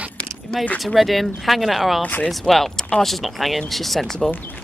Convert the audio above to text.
We made it to Reading, hanging at our asses. Well, Archer's not hanging, she's sensible.